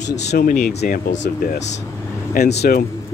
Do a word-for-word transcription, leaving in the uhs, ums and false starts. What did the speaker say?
So many examples of this. And so